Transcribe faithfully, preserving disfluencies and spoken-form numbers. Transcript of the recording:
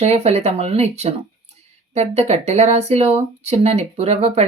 అక్షయ ఫలితములను ఇచ్చును. పెద్ద కట్టెల రాశిలో చిన్న నిప్పురవ్వ.